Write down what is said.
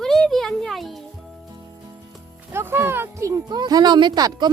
ก็นี่เรียนใหญ่ แล้วก็กิ่งก็ ถ้าเราไม่ตัดก็